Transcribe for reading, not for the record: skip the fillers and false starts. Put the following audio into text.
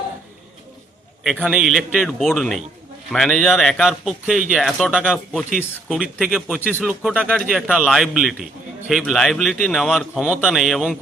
এখানে elected board নেই। Manager একার পক্ষে এই যে এত টাকা 20 থেকে 25 লক্ষ টাকার যে একটা লাইবিলিটি, সেই লাইবিলিটি নেওয়ার ক্ষমতা নেই এবং।